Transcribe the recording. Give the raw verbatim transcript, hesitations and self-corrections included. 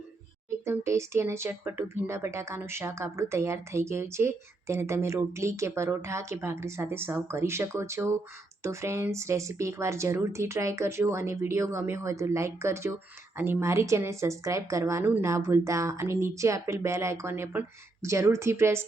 એકદમ ટેસ્ટી અને ચટપટું ભીંડા બટાકાનું શાક આપણું તૈયાર થઈ ગયું છે. તેને તમે રોટલી કે પરોઠા કે ભાખરી સાથે સર્વ કરી શકો છો. તો ફ્રેન્ડ્સ, રેસીપી એકવાર જરૂરથી ટ્રાય કરજો અને વિડીયો ગમ્યો હોય તો લાઇક કરજો અને મારી ચેનલ સબસ્ક્રાઈબ કરવાનું ના ભૂલતા અને નીચે આપેલ બેલ આઇકોનને પણ જરૂરથી પ્રેસ.